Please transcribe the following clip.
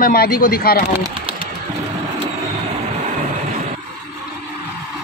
मैं मादी को दिखा रहा हूँ।